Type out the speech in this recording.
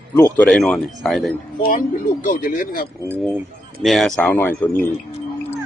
ลูกตัวใดนอนนี่สายใด บอลเป็นลูกเก้าเจริญครับ โอ้แม่สาวน้อยตัวนี้